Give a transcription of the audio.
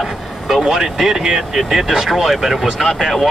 But what it did hit, it did destroy, but it was not that